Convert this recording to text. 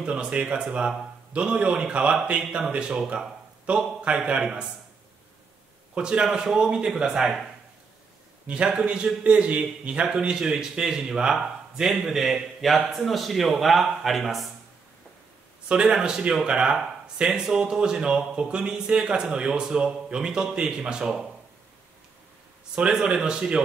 々の生活はどのように変わっていったのでしょうかと書いてあります。こちらの表を見てください。220ページ、221ページには全部で8つの資料があります。それらの資料から戦争当時の国民生活の様子を読み取っていきましょう。それぞれの資料。